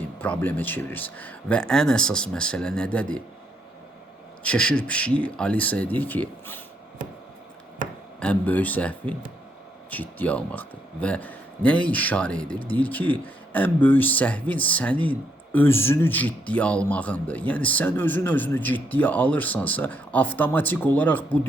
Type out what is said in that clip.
Problemə çevirirsən. Və ən əsas məsələ nədədir? Cheshire pişiyi Alisaya deyir ki, ən böyük səhvin ciddiyə almaqdır. Və nəyə işarə edir? Deyir ki, ən böyük səhvin sənin özünü ciddiyə almağındır. Yəni sən özün özünü ciddiyə alırsansa, avtomatik olaraq bu.